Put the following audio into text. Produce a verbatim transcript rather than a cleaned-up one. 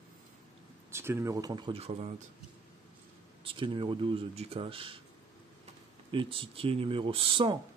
Ticket numéro trente-trois du fois vingt. Ticket numéro douze du cash. Et ticket numéro cent.